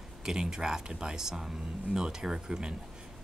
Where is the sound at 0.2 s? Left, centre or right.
Centre.